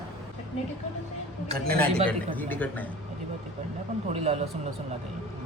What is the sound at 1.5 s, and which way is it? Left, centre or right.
Speech, right.